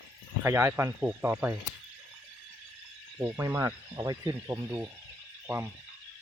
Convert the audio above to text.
ขยายพันธุ์ปลูกต่อไป ปลูกไม่มากเอาไว้ชื่นชมดูความ